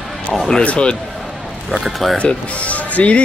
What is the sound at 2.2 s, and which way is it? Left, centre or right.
Speech, left.